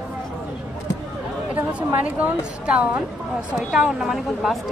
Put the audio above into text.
এটা হচ্ছে Manikganj town, sorry town না, মানিকগঞ্জ বাস।